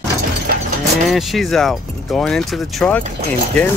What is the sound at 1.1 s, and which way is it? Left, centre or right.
Speech, centre.